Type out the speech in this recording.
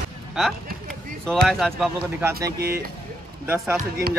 हाँ so guys आज को आप लोग को दिखाते हैं कि 10 साल से जिम।